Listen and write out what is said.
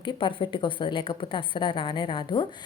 పర్ఫెక్ట్గా వస్తుంది, లేకపోతే అస్సలు రానే రాదు.